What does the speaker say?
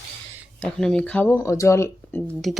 এখন আমি খাবো। ও জল দিতে।